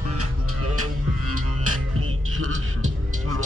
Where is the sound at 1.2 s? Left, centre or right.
Right.